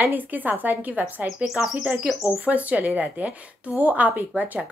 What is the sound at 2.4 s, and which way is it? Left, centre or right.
A woman's voice, right.